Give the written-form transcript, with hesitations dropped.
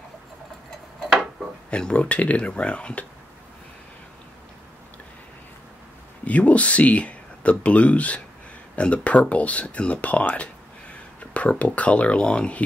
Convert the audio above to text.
and rotate it around, you will see the blues and the purples in the pot. The purple color along here.